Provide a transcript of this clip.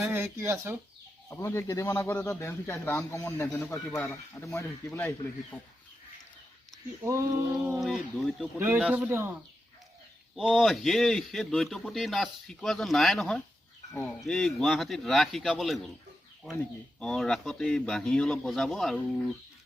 শিকি আছো। আপোনালোকে কেইদিনমান আগত এটা ডেন্স শিকাইছিলে, আনকমন ডেন্স এনেকুৱা কিবা এটা। আজি মই শিকিবলৈ আহিছিলোঁ হিপ হপ। এই দ্বৈতপতি নাচ। দ্বৈতপতি, অ। অ, সেই দ্বৈতপতি নাচ শিকোৱাজন নাই নহয়। এই গুৱাহাটীত ৰাস শিকাবলৈ গ'ল। হয় নেকি? অ, ৰাসত এই বাঁহী অলপ বজাব আৰু।